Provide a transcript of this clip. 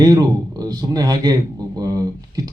ಬೇರು ಸುಮ್ಮನೆ ಹಾಗೆ.